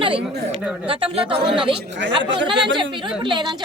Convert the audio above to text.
గతంలో తవ్వు ఉన్నది, అప్పుడు ఉన్నదని చెప్పారు, ఇప్పుడు లేదని.